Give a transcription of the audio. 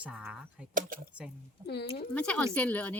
ษาไข่เต้าออนเซ็น มันใช่ออนเซ็นเหรออันนี้